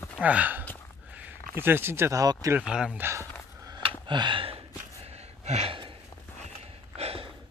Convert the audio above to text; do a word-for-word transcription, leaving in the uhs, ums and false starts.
아, 이제 진짜 다 왔기를 바랍니다. 아, 아.